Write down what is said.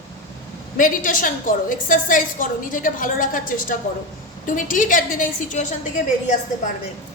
Meditation করো, exercise করো, নিজেকে ভালো রাখার চেষ্টা করো। তুমি ঠিক একদিন এই সিচুয়েশন থেকে বেরিয়ে আসতে পারবে।